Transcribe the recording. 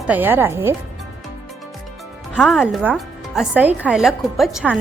तयार आहे. हा हलवा असाही खायला खूपच छान.